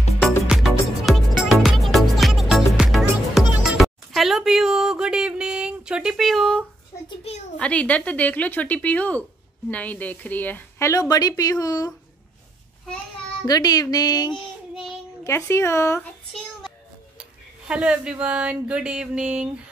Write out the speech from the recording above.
Hello Pihu, good evening. छोटी पीहू, छोटी पीहू, अरे इधर तो देख लो। छोटी पीहू नहीं देख रही है। हेलो बड़ी पीहू, good evening, कैसी हो? अच्छी हूँ। Hello everyone, good evening.